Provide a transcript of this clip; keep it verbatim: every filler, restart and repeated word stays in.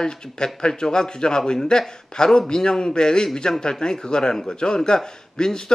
백팔 조가 규정하고 있는데 바로 민형배의 위장탈당이 그거라는 거죠. 그러니까 민주당